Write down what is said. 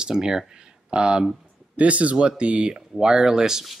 System here. This is what the wireless